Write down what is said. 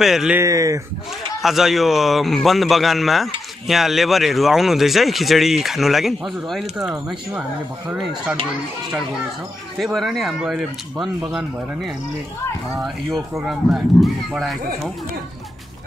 तपाईँहरूले आज यो बन्द बगानमा यहाँ लेबरहरू आउनु हुँदैछ है खिचडी खानु लागि? हजुर, अहिले त म्याक्सिमम् हामीले भर्खर नै स्टार्ट गरेको छौँ। त्यही भएर नै हाम्रो अहिले वन बगान भएर नै हामीले यो प्रोग्रामलाई हामीले बढाएका छौँ।